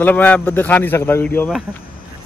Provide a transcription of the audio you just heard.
मतलब मैं दिखा नहीं सकता वीडियो में।